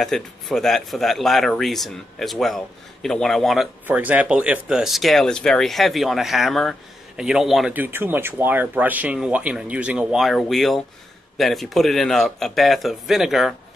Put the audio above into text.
Method for that latter reason as well. You know, when I want to, for example, if the scale is very heavy on a hammer and you don't want to do too much wire brushing, you know, and using a wire wheel, then if you put it in a bath of vinegar,